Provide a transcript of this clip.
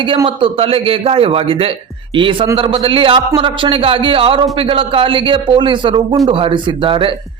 ಮತ್ತು ತಲೆಗೆ ಗಾಯವಾಗಿದೆ. ಈ ಸಂದರ್ಭದಲ್ಲಿ ಆತ್ಮರಕ್ಷಣೆಗಾಗಿ ಆರೋಪಿಗಳ ಕಾಲಿಗೆ ಪೊಲೀಸರು ಗುಂಡು ಹಾರಿಸಿದ್ದಾರೆ.